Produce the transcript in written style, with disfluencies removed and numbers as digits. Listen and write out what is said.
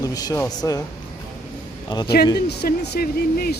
Bir şey alsa ya. Arada Kendin senin sevdiğin ne?